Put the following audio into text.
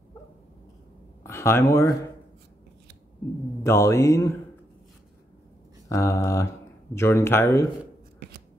Highmore, Dahlin, Jordan Kyrou.